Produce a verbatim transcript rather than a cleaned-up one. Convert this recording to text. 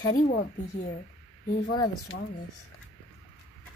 Teddy won't be here. He's one of the strongest.